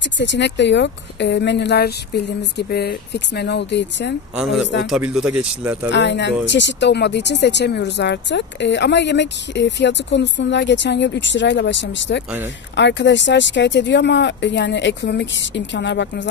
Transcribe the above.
Seçenek de yok. Menüler bildiğimiz gibi fix menü olduğu için. Anladım. O yüzden O tabldota geçtiler tabii. Aynen. Doğru. Çeşit de olmadığı için seçemiyoruz artık. Ama yemek fiyatı konusunda geçen yıl 3 lirayla başlamıştık. Aynen. Arkadaşlar şikayet ediyor ama yani ekonomik imkanlar baktığımızda.